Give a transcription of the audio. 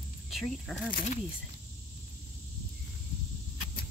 Treat for her babies.